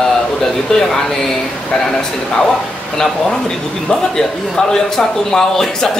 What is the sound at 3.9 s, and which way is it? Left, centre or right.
A man's voice, centre.